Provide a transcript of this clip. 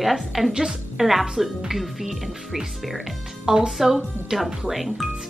And just an absolute goofy and free spirit. Also, Dumpling.